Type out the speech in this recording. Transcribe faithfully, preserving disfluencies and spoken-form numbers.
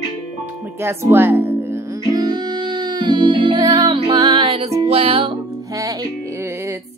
But guess what? Mm, I might as well. Hey, it's